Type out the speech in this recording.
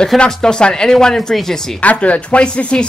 The Canucks don't sign anyone in free agency. After the 2016